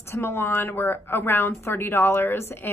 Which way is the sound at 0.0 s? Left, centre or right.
Left.